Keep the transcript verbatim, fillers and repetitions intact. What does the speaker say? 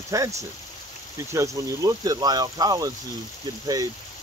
Attention. Because when you looked at La'el Collins, who's getting paid